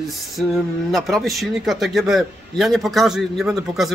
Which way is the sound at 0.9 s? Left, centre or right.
Centre.